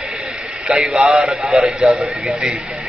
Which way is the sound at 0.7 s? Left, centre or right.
Centre.